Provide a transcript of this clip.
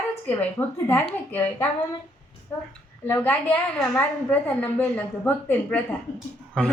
જ કહેવાય, ભક્તિ ધાર્મિક કહેવાય કા મમ્મી? તો એટલે હવે ગાડી આવે ને મારું ને પ્રથા નામ બેન નાખજો, ભક્તિ ને પ્રથા.